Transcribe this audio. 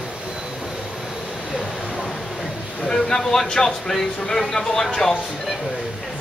Remove number one chops, please. Remove number one chops.